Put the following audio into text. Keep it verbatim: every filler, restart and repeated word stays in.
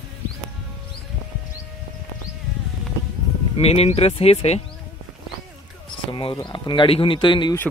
Main entrance हेच आहे. समोर आपण गाडी घेऊन इथं येऊ शकतो.